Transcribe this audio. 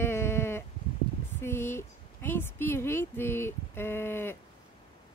C'est inspiré des